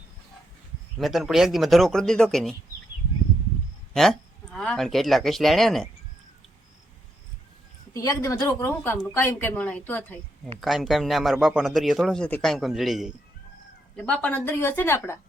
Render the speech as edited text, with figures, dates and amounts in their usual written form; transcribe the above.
મેં તને પણ એક દી ધરો કરી દીધો કે નહીં? હે? હા. કારણ કે એટલા કસલા એણે ને. એકદમ ધરો કરો, શું કામનું? કાયમ કાયમ અણાય તો થાય. કાયમ કાયમ ને અમારા બાપાનો દરિયો થોડો છે તે કાયમ કાયમ જડી જાય. એટલે બાપાનો દરિયો છે ને આપડા.